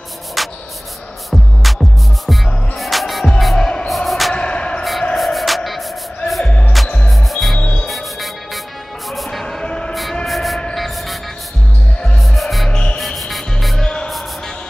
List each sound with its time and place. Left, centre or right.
0.4 s a sound: centre
1.3 s music: centre
4.3 s music: left
5.1 s music: centre
9.4 s music: centre
10.2 s train: centre
10.7 s music: centre
12.2 s music: centre
13.8 s music: centre